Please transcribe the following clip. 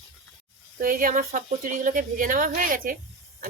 তো এই যে আমার সব কচুরিগুলোকে ভেজে নেওয়া হয়ে গেছে।